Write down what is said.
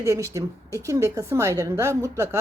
Demiştim. Ekim ve Kasım aylarında mutlaka.